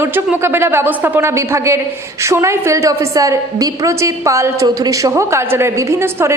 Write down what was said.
দুর্যোগ মোকাবেলা ব্যবস্থাপনা বিভাগের সোনাই ফিল্ড অফিসার বিপ্রজিৎ পাল চৌধুরী সহ কার্যালয়ের বিভিন্ন স্তরের।